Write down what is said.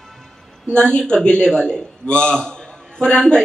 ना ही कबीले वाले। वाह। फरहान भाई।